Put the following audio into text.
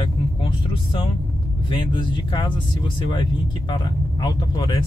Com construção, vendas de casas. Se você vai vir aqui para Alta Floresta.